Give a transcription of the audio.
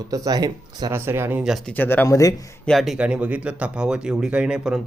होतच आहे. सरासरी आणि जास्तीच्या दरामध्ये या ठिकाणी बघितलं तफावत एवढी काही नाही, परंतु.